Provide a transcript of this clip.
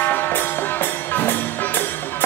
(no speech)